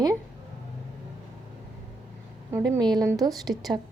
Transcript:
ನೋಡಿ, ಮೇಲೊಂದು ಸ್ಟಿಚ್.